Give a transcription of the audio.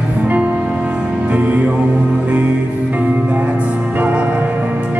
The only thing that's right.